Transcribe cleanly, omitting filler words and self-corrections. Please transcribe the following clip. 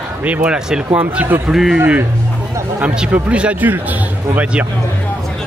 Mais voilà, c'est le coin un petit peu plus adulte, on va dire.